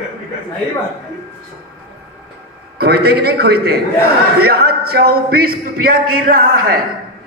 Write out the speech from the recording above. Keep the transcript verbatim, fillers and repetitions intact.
सही बात। खोजते कि नहीं खोजते? यहाँ चौबीस रुपया गिर रहा है।